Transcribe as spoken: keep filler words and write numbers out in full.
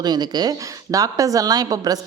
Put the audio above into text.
இதுக்கு. டாக்டர்ஸ் எல்லாம் இப்போ.